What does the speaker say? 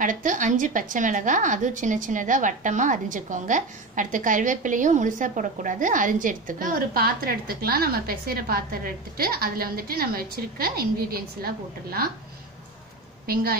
அடுத்து 5 பச்சை மிளகாய், அதுவும் சின்ன சின்னதாக வட்டமாக அரிஞ்சுக்கோங்க. அடுத்து கருவேப்பிலையும் முழுசாக போடக்கூடாது, அரிஞ்சு எடுத்துக்கலாம். ஒரு பாத்திரம் எடுத்துக்கலாம். நம்ம பிசைகிற பாத்திரம் எடுத்துட்டு அதில் வந்துட்டு நம்ம வச்சுருக்க இன்க்ரீடியன்ஸ் எல்லாம் போட்டுடலாம். வெங்காயம்.